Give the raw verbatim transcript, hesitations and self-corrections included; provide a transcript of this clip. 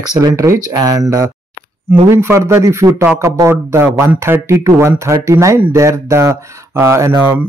Excellent range. And uh, moving further, if you talk about the one thirty to one thirty-nine, there the uh, you know.